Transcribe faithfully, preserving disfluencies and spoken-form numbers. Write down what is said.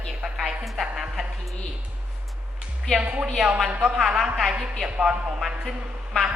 เกียกตะกายขึ้นจากน้ำทันที เพียงครู่เดียวมันก็พาร่างกายที่เปียกปอนของมันขึ้นมา